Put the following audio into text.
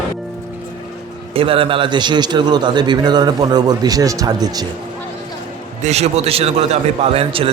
এবারে মেলা দেশীয় স্টলগুলো তাদের বিভিন্ন ধরনের পণ্যের উপর বিশেষ ছাড় দিচ্ছে। দেশীয় প্রতিষ্ঠানগুলোতে আপনি পাবেন ছেলে।